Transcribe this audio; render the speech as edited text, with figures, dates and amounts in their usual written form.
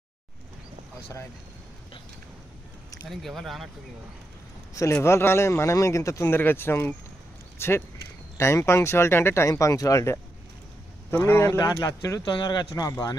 అవసరం అయితే. కానీ ఇంకెవరు రానట్టుంది కదా. అసలు ఎవరు రాలే, మనమే ఇంత తొందరగా వచ్చినాం. ఛే, టైం పంక్చువాలిటీ అంటే టైం పంక్చువాలిటీ. 9 గంటల దాంట్లో వచ్చుడు తొందరగా వచ్చినాం అబ్బా.